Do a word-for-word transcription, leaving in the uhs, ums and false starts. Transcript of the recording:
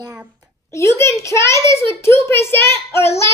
You can try this with two percent or less.